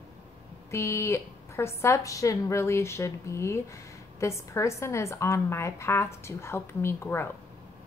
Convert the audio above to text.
The perception really should be, this person is on my path to help me grow.